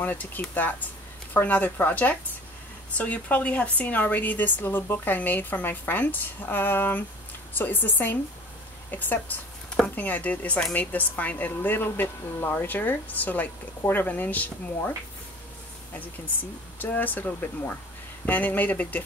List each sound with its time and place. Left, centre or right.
0.0 s a woman's voice: left
15.9 s a woman's voice: left